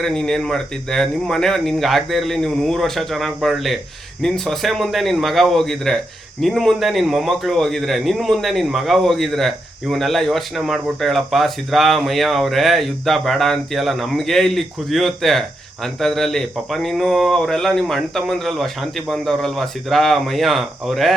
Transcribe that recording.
ನೀನೇನು ಮಾಡ್ತಿದ್ದೆ? ನಿಮ್ಮ ಮನೆ ನಿನ್ಗೆ ಆಗದೆ ಇರಲಿ, ನೀವು 100 ವರ್ಷ ಚೆನ್ನಾಗಿ ಬಾಳಲಿ. ನಿನ್ನ ಸೊಸೆ ಮುಂದೆ ನಿನ್ನ ಮಗ ಹೋಗಿದ್ರೆ, ನಿನ್ನ ಮುಂದೆ ನಿನ್ನ ಮೊಮ್ಮಕ್ಕಳು ಹೋಗಿದ್ರೆ, ನಿನ್ನ ಮುಂದೆ ನಿನ್ನ ಮಗ ಹೋಗಿದ್ರೆ, ಇವನ್ನೆಲ್ಲ ಯೋಚನೆ ಮಾಡ್ಬಿಟ್ಟು ಹೇಳಪ್ಪ ಸಿದ್ದರಾಮಯ್ಯ ಅವರೇ. ಯುದ್ಧ ಬೇಡ ಅಂತೀಯಲ್ಲ, ನಮಗೆ ಇಲ್ಲಿ ಕುದಿಯುತ್ತೆ ಅಂಥದ್ರಲ್ಲಿ ಪಾಪ ನೀನು ಅವರೆಲ್ಲ ನಿಮ್ಮ ಅಣ್ಣ ತಮ್ಮಂದ್ರಲ್ವಾ, ಶಾಂತಿ ಬಂದವ್ರಲ್ವಾ ಸಿದ್ದರಾಮಯ್ಯ ಅವರೇ.